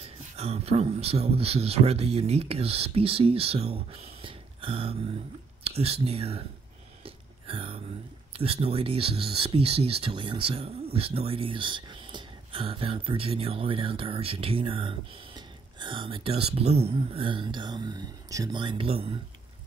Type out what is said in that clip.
From. So this is rather unique as a species. So Usnea usneoides is a species, Tiliense usneoides, found in Virginia all the way down to Argentina. It does bloom, and should mine bloom.